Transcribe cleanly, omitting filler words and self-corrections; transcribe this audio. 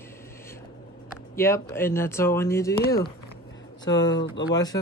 Yep, and that's all I need to do. So the last.